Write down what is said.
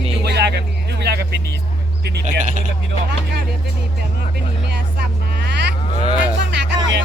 อยู่บ่ยากกันอยู่บ่ยากกันเป็นหนี้80,000แล้วพี่น้อง ร่างกายเดี๋ยวเป็นหนี้80,000เป็นหนี้เมียซ้ำนะ เออ นั่งเบื้องหน้ากัน แม่